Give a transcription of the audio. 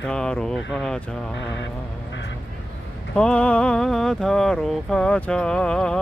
바다로 가자, 바다로 가자.